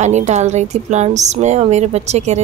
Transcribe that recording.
पानी डाल रही थी प्लांट्स में और मेरे बच्चे कह रहे।